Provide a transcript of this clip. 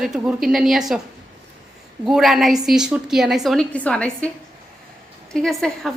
একটু গুড় কিনে নিয়ে আসো। গুড় আনাইছি, শুটকি আনাইছি, অনেক কিছু আনাইছি। ঠিক আছে।